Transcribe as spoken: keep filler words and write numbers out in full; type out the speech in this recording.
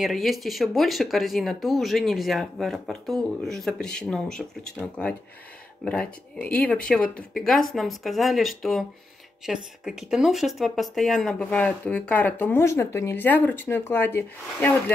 Есть еще больше корзина, то уже нельзя. В аэропорту уже запрещено уже вручную кладь брать. И вообще вот в Пегас нам сказали, что сейчас какие-то новшества постоянно бывают у Икара, то можно, то нельзя в ручной клади. Я вот для